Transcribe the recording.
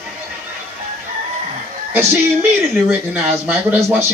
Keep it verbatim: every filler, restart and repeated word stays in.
And she immediately recognized Michael. That's why she